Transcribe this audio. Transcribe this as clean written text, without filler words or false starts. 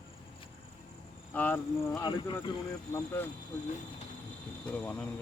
আর আরেকজন আছেন, উনি নামটা ওই যে ঠিক করে বানান।